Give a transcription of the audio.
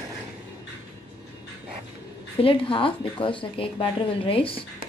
Fill it half because the cake batter will raise.